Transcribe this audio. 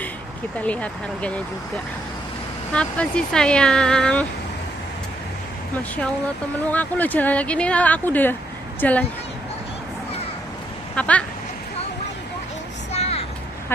Kita lihat harganya juga. Apa sih sayang? Masya Allah temen, wong aku lo jalan lagi ini, aku udah jalan. Apa?